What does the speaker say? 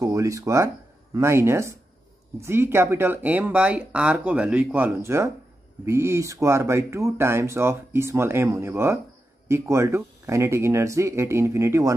Whole square minus G capital M by आरको value equal हुन्छ V square by 2 times of small m हुने भयो, equal to kinetic energy at infinity.